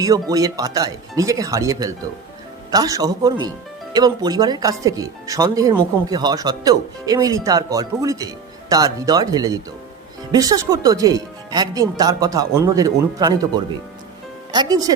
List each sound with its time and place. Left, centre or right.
0.0 s speech: centre
14.5 s speech: centre